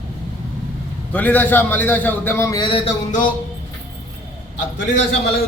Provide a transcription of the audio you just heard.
తొలి దశ మలిదశ ఉద్యమం ఏదైతే ఉందో ఆ తొలి దశ మలి.